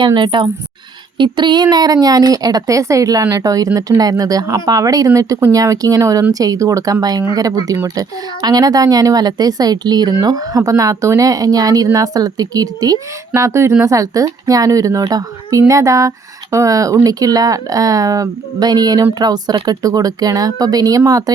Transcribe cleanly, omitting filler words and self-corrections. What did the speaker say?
കേട്ടോ. ഇത്രയും നേരം ഞാൻ ഇടത്തെ സൈഡിലാണ് കേട്ടോ ഇരുന്നിട്ടുണ്ടായിരുന്നത്. അപ്പോൾ അവിടെ ഇരുന്നിട്ട് കുഞ്ഞാവയ്ക്ക് ഇങ്ങനെ ഓരോന്ന് ചെയ്ത് കൊടുക്കാൻ ഭയങ്കര ബുദ്ധിമുട്ട്. അങ്ങനെ അതാ ഞാൻ വലത്തെ സൈഡിൽ ഇരുന്നു. അപ്പോൾ നാത്തൂനെ ഞാനിരുന്ന ആ സ്ഥലത്തേക്ക് ഇരുത്തി, നാത്തു ഇരുന്ന സ്ഥലത്ത് ഞാനും ഇരുന്നു കേട്ടോ. പിന്നെ അതാ ഉണ്ണിക്കുള്ള ബനിയനും ട്രൗസറൊക്കെ ഇട്ട് കൊടുക്കുകയാണ്. അപ്പോൾ ബനിയൻ മാത്രമേ